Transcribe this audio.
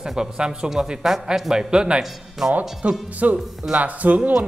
Sản phẩm Samsung Galaxy Tab S7 Plus này nó thực sự là sướng luôn.